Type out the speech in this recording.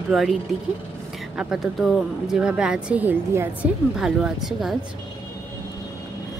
ফেব্রুয়ারির দিকে। আপাতত যেভাবে আছে হেলদি আছে, ভালো আছে গাছ।